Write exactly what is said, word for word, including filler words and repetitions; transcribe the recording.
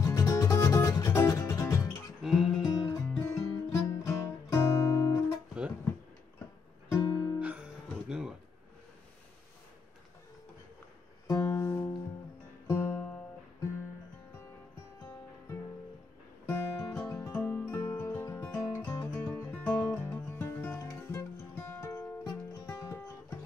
음, 에? 어디는 거야?